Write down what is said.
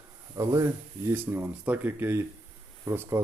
Але є нюанс. Так як я і розказував.